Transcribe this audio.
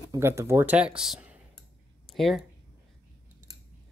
We've got the Vortex here.